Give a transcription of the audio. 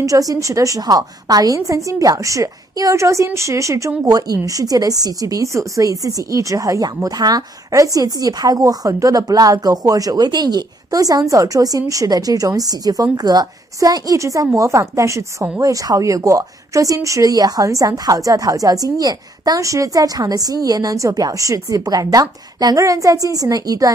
周星驰的时候，马云曾经表示，因为周星驰是中国影视界的喜剧鼻祖，所以自己一直很仰慕他，而且自己拍过很多的 vlog 或者微电影，都想走周星驰的这种喜剧风格。虽然一直在模仿，但是从未超越过。周星驰也很想讨教讨教经验，当时在场的星爷呢就表示自己不敢当。两个人在进行了一段。